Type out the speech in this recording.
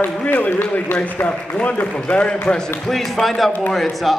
Really, really great stuff. Wonderful, very impressive. Please find out more. It's